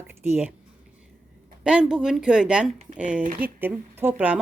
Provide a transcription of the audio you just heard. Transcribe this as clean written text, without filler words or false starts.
Diye. Ben bugün köyden gittim, toprağımı.